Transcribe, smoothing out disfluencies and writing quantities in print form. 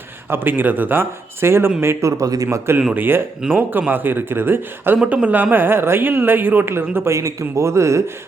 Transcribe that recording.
அப்படிங்கிறது தான் சேலம் மேட்டூர் பகுதி மக்களினுடைய நோக்கமாக இருக்கிறது. அது மட்டும் இல்லாமல் ரயிலில் ஈரோட்டிலிருந்து பயணிக்கும் போது